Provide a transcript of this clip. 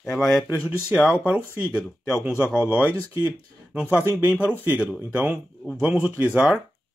Ela é prejudicial para o fígado. Tem alguns alcaloides que não fazem bem para o fígado. Então, vamos utilizar.